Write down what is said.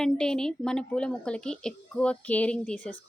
అంటేనే మన పూల మొక్కలకి ఎక్కువ కేరింగ్ తీసేసుకుంటాం.